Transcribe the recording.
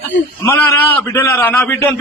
అమ్మలారా, బిడ్డలారా, నా బిడ్డను.